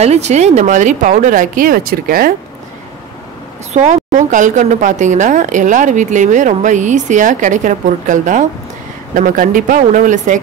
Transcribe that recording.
சலிச்சு இந்த மாதிரி பவுடர் ஆக்கி வச்சுருக்கேன். சோம்பும் கல்கண்டும் பார்த்தீங்கன்னா எல்லார் வீட்லேயுமே ரொம்ப ஈஸியாக கிடைக்கிற பொருட்கள் தான். நம்ம கண்டிப்பாக உணவில் சேர்க்க.